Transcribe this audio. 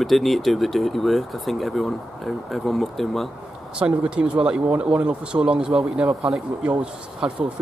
We did need to do the dirty work. I think everyone mucked in well. Sign of a good team as well, that you won 1-0 for so long as well, but you never panicked, you always had full